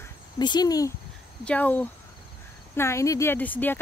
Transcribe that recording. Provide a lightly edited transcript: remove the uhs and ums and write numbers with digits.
Di sini jauh. Nah, ini dia disediakan.